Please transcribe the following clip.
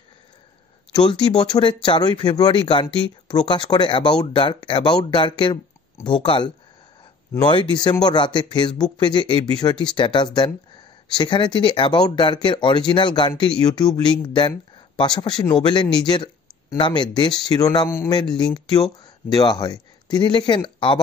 চলতি বছরের 4ই ফেব্রুয়ারি গানটি প্রকাশ করে about dark. About ডার্কের vocal 9 December রাতে ফেসবুক পেজে এই বিষয়টি স্ট্যাটাস দেন। সেখানে তিনি অ্যাবাউট ডার্কের অরিজিনাল গানটির ইউটিউব লিঙ্ক দেন। পাশাপাশি নোবেলের নিজের নামে দেশ শিরোনামের লিঙ্কটিও দেওয়া হয়। তিনি লেখেন,